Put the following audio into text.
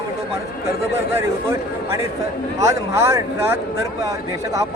तो माणूस कर्जबाजारी होतोय आणि आज महाराष्ट्रात जर देशात हा.